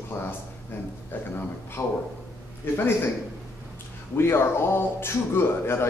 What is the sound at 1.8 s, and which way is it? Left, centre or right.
Speech, left.